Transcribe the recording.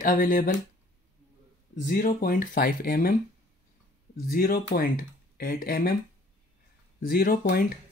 Available 0.5 mm, 0.8 mm, 0.